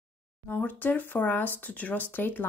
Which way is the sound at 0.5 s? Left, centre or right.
Left.